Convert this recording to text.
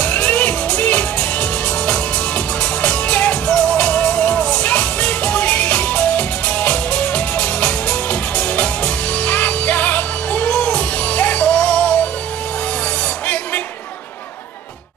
Release me. Devil, set me free. I've got, ooh, devil in me.